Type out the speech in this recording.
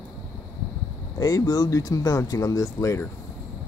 I will do some balancing on this later.